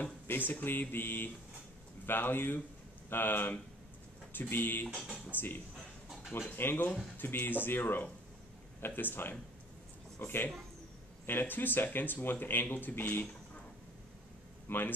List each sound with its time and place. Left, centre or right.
0.3 s speech: left
14.7 s speech: left